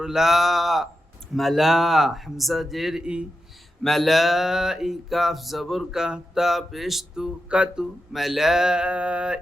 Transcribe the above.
লা, মালা, হামজা জের ই, মালাই, কাফ জবর কা, তা পেশ তু, কাতু, মালাই।